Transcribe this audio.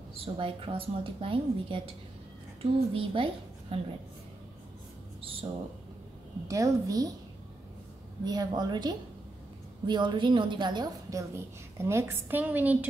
So by cross multiplying we get 2V by 100. So del V, we already know the value of del V. The next thing we need to